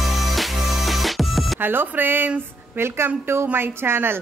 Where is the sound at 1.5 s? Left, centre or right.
Right.